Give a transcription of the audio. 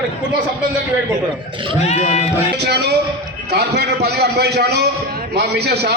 కుటుంబ సభ్యులందరికీ వేడుకుంటున్నాను. కార్పొరేటర్ పదవి అనుభవించాను. మా మిసెస్.